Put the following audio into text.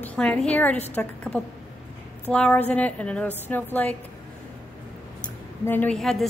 Plant here, I just stuck a couple flowers in it and another snowflake. And then we had this.